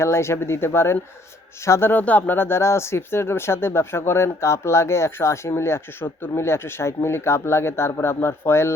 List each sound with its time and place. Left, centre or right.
0.0 s speech: left
1.9 s speech: left